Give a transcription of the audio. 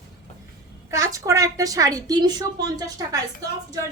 কাজ করা একটা শাড়ি 350 টাকায়, সফট।